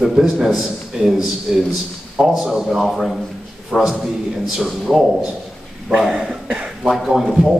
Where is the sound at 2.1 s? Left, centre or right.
Centre.